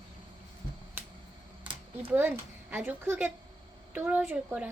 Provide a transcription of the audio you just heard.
입은 아주 크게 뚫어줄 거라.